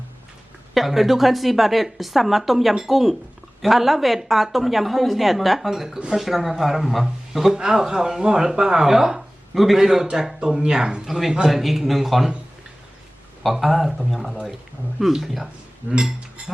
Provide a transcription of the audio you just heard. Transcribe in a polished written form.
Ja, du kan si bare samme tom yamกุ้ง Alla vet att tom yamกุ้งheter. Han, första gången han hör mamma. แล้วก็ อ้าวเขาโง่หรือเปล่า Ja. แล้วก็มี ไม่รู้จักต้มยำ แล้วก็มีเพื่อนอีกหนึ่งคนบอกต้มยำอร่อยอร่อย Ja. อืม